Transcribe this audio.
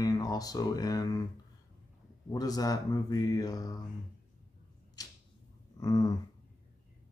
Also in, what is that movie?